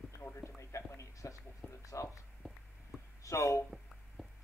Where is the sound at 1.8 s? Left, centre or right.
Left.